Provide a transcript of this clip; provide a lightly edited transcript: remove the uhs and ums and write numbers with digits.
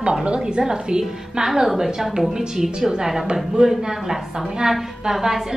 Bỏ lỡ thì rất là phí. Mã L749, chiều dài là 70, ngang là 62 và vai sẽ